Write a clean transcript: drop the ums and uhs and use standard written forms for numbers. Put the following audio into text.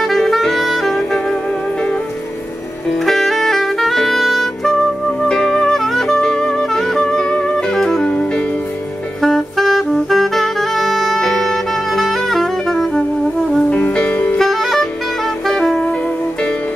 (no speech)